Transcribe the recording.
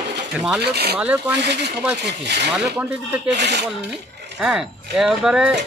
মালের কোয়ান্টিটি সবাই খুশি, মালের কোয়ান্টিটিতে কেউ কিছু বলেনি। হ্যাঁ, এবারে।